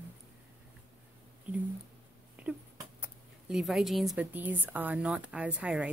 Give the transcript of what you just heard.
Levi jeans, but these are not as high rise.